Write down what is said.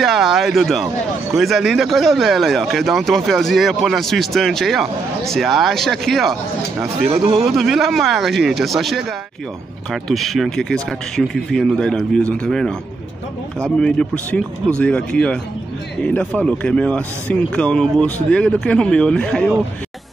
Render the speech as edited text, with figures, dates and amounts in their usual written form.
Aí, Dudão. Coisa linda, coisa bela aí, ó. Quer dar um troféuzinho aí, pôr na sua estante aí, ó. Você acha aqui, ó, na feira do rolo do Vila Mara, gente. É só chegar aqui, ó. Cartuchinho aqui, aqueles cartuchinhos que vinha no Dynavision, tá vendo, ó? Ela me vendeu por 5 cruzeiros aqui, ó. E ainda falou que é melhor cincão no bolso dele do que no meu, né? Aí eu...